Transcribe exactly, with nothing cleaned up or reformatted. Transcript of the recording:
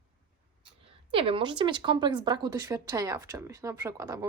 Nie wiem, możecie mieć kompleks braku doświadczenia w czymś na przykład, albo